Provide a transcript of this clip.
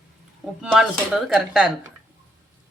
உப்புமான்னு சொல்கிறது கரெக்டாக இருக்குது.